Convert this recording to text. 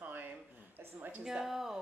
Time as much as that. No.